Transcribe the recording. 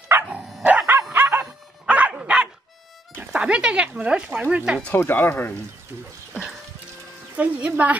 咋别带给我这传出来带。凑家了份儿。分一般。